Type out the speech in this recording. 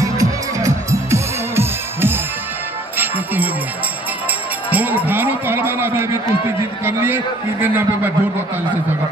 हो गया। भानु पहलवान अभी अभी कुश्ती जीत कर लिए, इनके नाम पे एक बार जोरदार ताली से स्वागत।